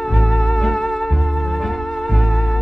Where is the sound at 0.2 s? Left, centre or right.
Centre.